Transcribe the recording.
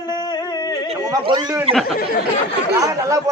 உங்க அம்மா கொல்லுன்னு. நல்லா.